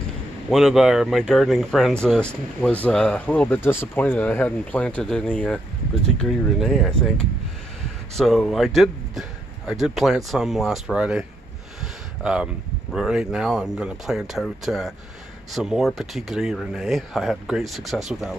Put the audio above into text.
One of my gardening friends was a little bit disappointed I hadn't planted any Petit Gris Rennais, I think. So I did plant some last Friday. Right now I'm going to plant out some more Petit Gris Rennais. I had great success with that.